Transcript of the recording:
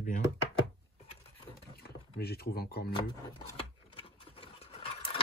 Bien. Mais j'ai trouvé encore mieux.